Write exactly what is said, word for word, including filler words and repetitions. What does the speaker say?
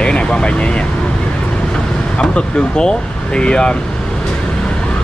Để cái này qua bài nhẹ nhàng. Ẩm thực đường phố thì uh,